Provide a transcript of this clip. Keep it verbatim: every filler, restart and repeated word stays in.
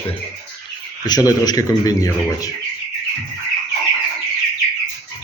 Почали трошки комбінірувати.